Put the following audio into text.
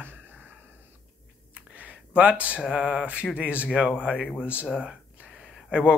But a few days ago, I woke